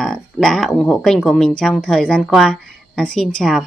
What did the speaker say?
đã ủng hộ kênh của mình trong thời gian qua. Xin chào.